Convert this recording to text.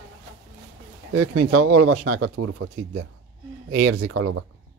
Ők mintha olvasnák a turfot, hidd el. Érzik a lovak.